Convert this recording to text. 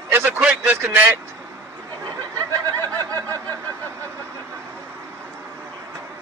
It's a quick disconnect.